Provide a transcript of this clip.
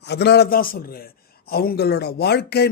அதனால தான் சொல்கிறேன், அவங்களோட வாழ்க்கை.